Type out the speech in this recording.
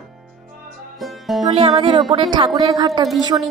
আসলে আমাদের ওপরের ঠাকুরের ঘরটা ভীষণই